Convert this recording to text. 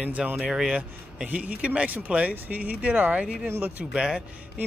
End zone area, and he can make some plays. He did all right. He didn't look too bad. He